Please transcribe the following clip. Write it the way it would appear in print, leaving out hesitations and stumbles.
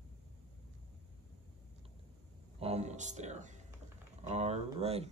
Almost there. All right.